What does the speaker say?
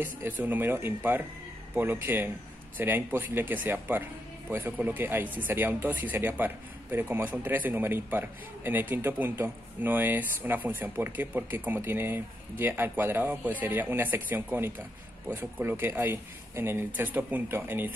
Es un número impar, por lo que sería imposible que sea par. Por eso coloqué ahí. Si sería un 2, sí sería par. Pero como es un 3, es un número impar. En el quinto punto no es una función. ¿Por qué? Porque como tiene y al cuadrado, pues sería una sección cónica. Por eso coloqué ahí. En el sexto punto, en el